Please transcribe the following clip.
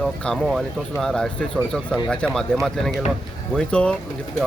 खांबो आनी तो सुद्दां राष्ट्रीय स्वयंसेवक संघाच्या माध्यमांतल्यान गेलो गोंयचो म्हणजे.